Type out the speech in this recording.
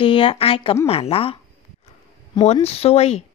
Kia ai cấm mà lo. Muốn xuôi.